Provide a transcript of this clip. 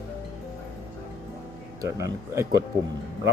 จากนั้นไอ้กดปุ่มรับ